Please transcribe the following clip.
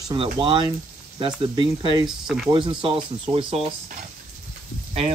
Some of that wine, that's the bean paste, some hoisin sauce and soy sauce, and